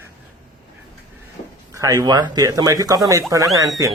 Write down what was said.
ใครวะเดี๋ยวทำไมพี่ก๊อฟทำไมพนักงานเสียง